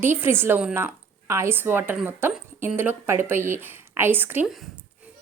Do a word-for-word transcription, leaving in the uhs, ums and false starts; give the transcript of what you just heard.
Deep ఫ్రిడ్జ్లో ఉన్న ice water మొత్తం ఇందులోకి పడిపోయి ఐస్ క్రీమ్.